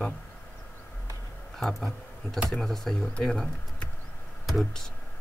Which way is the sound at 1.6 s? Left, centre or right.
Centre.